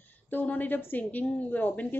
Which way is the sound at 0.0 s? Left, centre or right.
Left.